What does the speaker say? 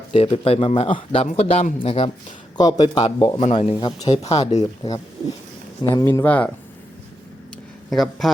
แต่ไปไปมาๆอ๋อดำก็ดำนะครับ ก็ไปปาดเบาะมาหน่อยหนึ่งครับ ใช้ผ้าเดิมนะครับ นะมินว่า นะครับผ้า